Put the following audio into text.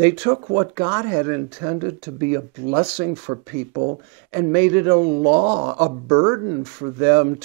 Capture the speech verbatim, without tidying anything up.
They took what God had intended to be a blessing for people and made it a law, a burden for them.